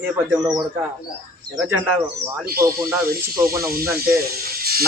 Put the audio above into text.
నేపథ్యంలో కూడా ఎర్ర జెండా వాలిపోకుండా వెలిసిపోకుండా ఉందంటే.